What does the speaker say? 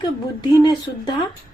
बुद्धीने सुद्धा.